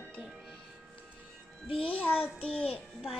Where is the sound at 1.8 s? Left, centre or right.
Left.